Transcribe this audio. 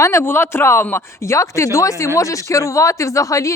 Мене була травма. Як ти досі чого на рентген не можеш пішли? керувати взагалі?